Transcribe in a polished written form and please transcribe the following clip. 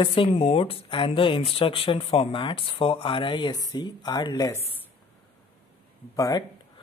Processing modes and the instruction formats for RISC are less, but